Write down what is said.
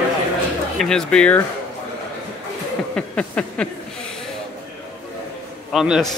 In his beer. On this.